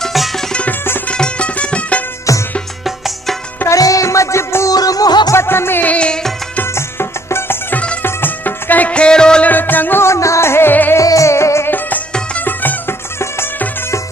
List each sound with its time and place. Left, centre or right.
0.0 s music: centre
0.5 s music: left
3.7 s music: left
4.6 s music: left
5.3 s music: left
5.9 s music: centre
6.7 s music: left; by 9.5 s centre
9.5 s music: left
10.0 s music: left
10.7 s music: left
11.0 s music: left